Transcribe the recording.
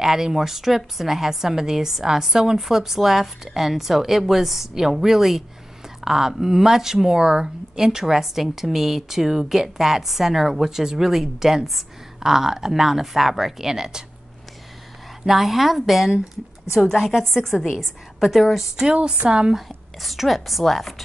Adding more strips, and I have some of these sew and flips left, and so it was, you know, really much more interesting to me to get that center, which is really dense amount of fabric in it. Now I have been, so I got 6 of these, but there are still some strips left.